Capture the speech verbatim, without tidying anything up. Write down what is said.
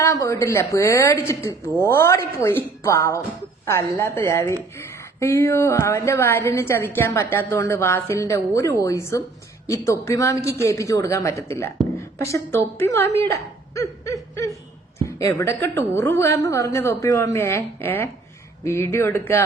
കാണാൻ പോയിട്ടില്ല, പേടിച്ചിട്ട് ഓടിപ്പോയി. പാവം, അല്ലാത്ത ജാതി. അയ്യോ, അവന്റെ ഭാര്യനെ ചതിക്കാൻ പറ്റാത്തതുകൊണ്ട് വാസിലിന്റെ ഒരു വോയിസും ഈ തൊപ്പിമാമിക്ക് കേൾപ്പിച്ചു കൊടുക്കാൻ പറ്റത്തില്ല. പക്ഷെ തൊപ്പിമാമിയുടെ എവിടൊക്കെ ടൂറ് പോകാന്ന് പറഞ്ഞ തൊപ്പിമാമിയെ ഏ വീഡിയോ എടുക്ക.